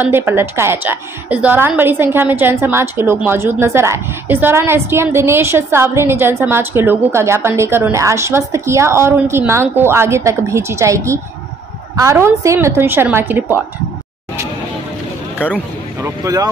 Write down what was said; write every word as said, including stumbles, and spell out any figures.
फंदे पर लटकाया जाए। इस दौरान बड़ी संख्या में जैन समाज के लोग मौजूद नजर आए। इस दौरान एसडीएम दिनेश सावले ने जैन समाज के लोगों का ज्ञापन लेकर उन्हें आश्वस्त किया और उनकी मांग को आगे तक भेजी जाएगी। आरोन से मिथुन शर्मा की रिपोर्ट। करूं? रुक तो जाओ।